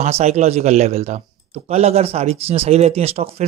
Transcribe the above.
Psychological level था। तो कल अगर सारी चीज़ें सही रहती हैं, स्टॉक फिर